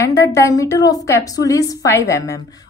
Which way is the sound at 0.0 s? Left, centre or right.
Centre.